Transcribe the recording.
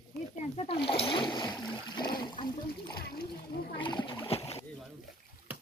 हे त्यांचा तांबा आहे ना? आमचं.